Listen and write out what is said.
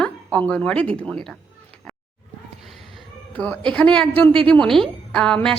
অঙ্গনওয়াড়ি দিদিমণিরা। তো এখানে একজন দিদিমণি।